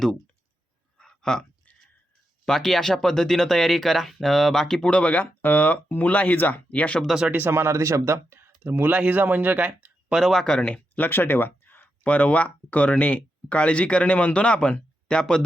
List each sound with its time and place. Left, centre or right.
0.9 s a sound: centre
2.5 s speech: centre
4.9 s speech: left
7.4 s speech: right
8.9 s speech: right
10.1 s speech: centre
10.3 s speech: centre
10.6 s speech: left; by 15.4 s centre